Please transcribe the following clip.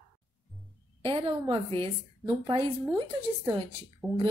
Era uma vez, num país muito distante, um